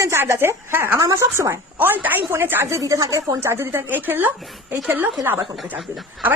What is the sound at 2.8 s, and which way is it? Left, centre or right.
Speech, right.